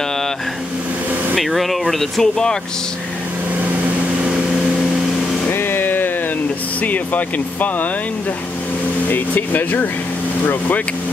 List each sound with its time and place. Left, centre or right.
1.3 s speech: centre
5.5 s music: left
6.8 s speech: left
9.1 s speech: left